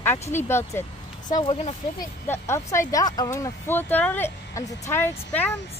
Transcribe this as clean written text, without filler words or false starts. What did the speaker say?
Actually belted. So we're gonna flip it the upside down and we're gonna full throttle it, and as the tire expands.